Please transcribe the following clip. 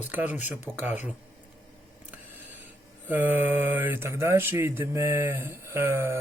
Розкажу, всьо покажу. І так дальше. Йдеме.